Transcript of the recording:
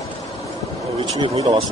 위쪽에 거의 다 왔습니다.